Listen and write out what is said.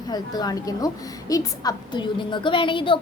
Health കാണിക്കുന്നു. It's up to you. നിങ്ങൾക്ക് വേണമെങ്കിൽ ഇത്.